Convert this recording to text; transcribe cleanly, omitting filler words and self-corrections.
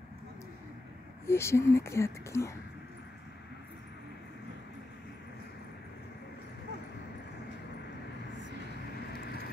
Jesienne kwiatki.